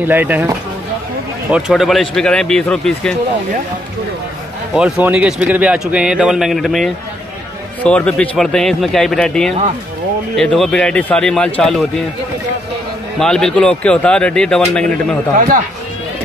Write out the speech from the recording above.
Light हैं और छोटे बड़े स्पीकर हैं 20 रुपये पीस के। और सोनी के स्पीकर भी आ चुके हैं डबल मैग्नेट में, 100 रुपये पीस पड़ते हैं। इसमें क्या ही वैरायटी है, ये देखो वैरायटी सारी माल चालू होती है, माल बिल्कुल ओके होता है, ready double magnet में होता है।